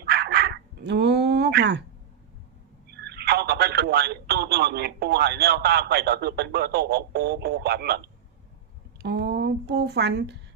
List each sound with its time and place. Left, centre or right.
0.0 s dog: right
2.9 s speech: right